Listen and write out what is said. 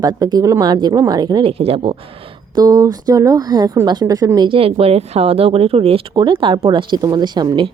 বাদ বাকিগুলো মার যেগুলো মার এখানে রেখে যাব। তো চলো এখন বাসন টাসন মেজে একবারে খাওয়া দাওয়া করে একটু রেস্ট করে তারপর আসছি তোমাদের সামনে।